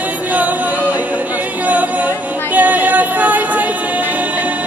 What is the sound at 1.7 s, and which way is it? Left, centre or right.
Singing, right.